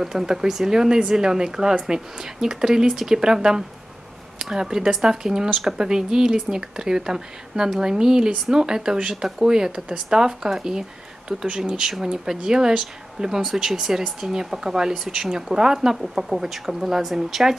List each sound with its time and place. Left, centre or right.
0.0 s speech: centre
16.0 s speech: centre